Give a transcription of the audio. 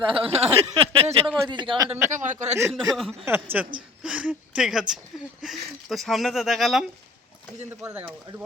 ছোট করে দিয়েছি, কারণ এটা মেকআপ করার জন্য। আচ্ছা আচ্ছা, ঠিক আছে। তো সামনে তো দেখালাম, পিছন তো পরে দেখাবো একটু।